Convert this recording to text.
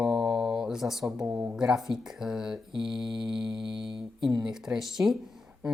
Zasobu grafik i innych treści.